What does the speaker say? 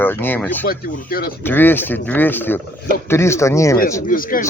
Немец. 200, 200, 300 немец.